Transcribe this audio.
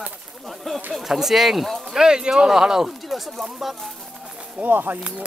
陳師兄，你好。 Hello，hello。唔知你阿叔諗乜？我話係喎。